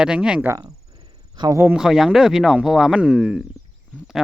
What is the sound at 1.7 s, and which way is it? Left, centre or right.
Speech, centre.